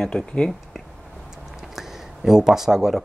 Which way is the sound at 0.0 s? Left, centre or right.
Centre.